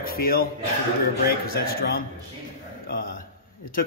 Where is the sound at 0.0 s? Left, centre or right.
Left.